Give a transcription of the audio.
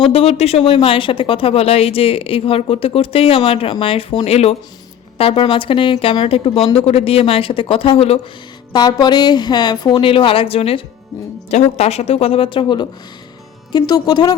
মধ্যবর্তী সময় মায়ের সাথে কথা বলা, এই যে এই ঘর করতে করতেই আমার মায়ের ফোন এলো, তারপর মাঝখানে ক্যামেরাটা একটু বন্ধ করে দিয়ে মায়ের সাথে কথা হলো, তারপরে হ্যাঁ ফোন এলো আরেকজনের, যাই হোক তার সাথেও কথাবার্তা হলো। কিন্তু কোথাও না।